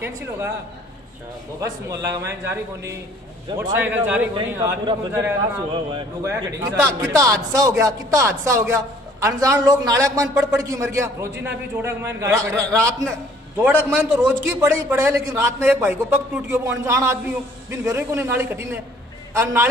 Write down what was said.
Cancel होगा। बस मोहल्ला में जारी कोनी, मोटरसाइकिल जारी कोनी, आदमी को जा रहा लोग आया खड़ी। कितना कितना हादसा हो गया, कितना हादसा हो गया। अनजान लोग नाले मान पड़ पड़ की मर गया। रोजीना भी जोड़क मान गाड़ी। रात में जोड़क मान तो रोज की पड़े ही पड़े, लेकिन रात में एक भाई को पग टूट गयो, वो अनजान आदमी हो, बिन वेरो को नहीं नाली कटी ने और नाली।